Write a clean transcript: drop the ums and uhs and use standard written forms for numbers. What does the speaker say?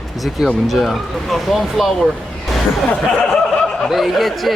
이 새끼가 문제야. Sunflower. 내가 얘기했지?